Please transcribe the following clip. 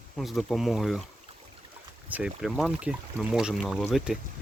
З допомогою цієї приманки ми можемо наловити.